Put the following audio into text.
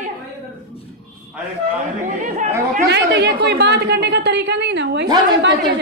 नहीं तो ये कोई बात करने का तरीका नहीं ना हुआ, इस तरह बात किया।